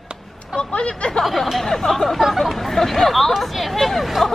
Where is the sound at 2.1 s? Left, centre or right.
Centre.